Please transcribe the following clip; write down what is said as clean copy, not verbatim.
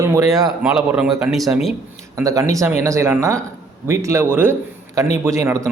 முறையாக மாலை போடுறவங்க கன்னிசாமி. அந்த கன்னிசாமி என்ன செய்யலான்னா வீட்டில் ஒரு கன்னி பூஜை நடத்தணும்.